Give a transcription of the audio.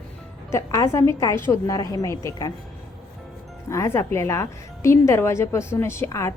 तर आज आम्ही काय शोधणार आहे माहिती आहे का? आज आपल्याला तीन दरवाजापासून अशी आत.